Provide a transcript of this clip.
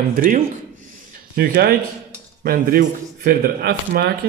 Driehoek. Nu ga ik mijn driehoek verder afmaken.